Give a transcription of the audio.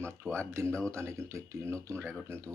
মাত্র 8 দিন ব্যবধানে কিন্তু একটি নতুন রেকর্ড কিন্তু।